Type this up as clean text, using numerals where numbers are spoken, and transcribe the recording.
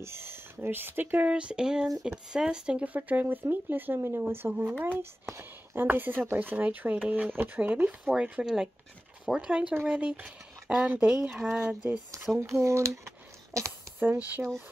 These are stickers, and it says, thank you for trading with me. Please let me know when Sunghoon arrives. And this is a person I traded before. I traded like 4 times already, and they had this Sunghoon essential.